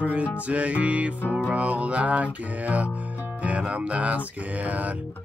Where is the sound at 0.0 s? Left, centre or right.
Right.